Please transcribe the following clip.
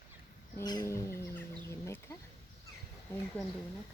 นี่เห็นไหมคะ ให้เพื่อนๆดูนะคะ